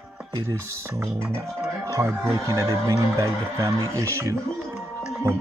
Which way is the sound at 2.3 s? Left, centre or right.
Right.